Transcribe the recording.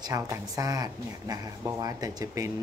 ชาวต่างชาติเนี่ยนะฮะบ่ว่าแต่จะเป็น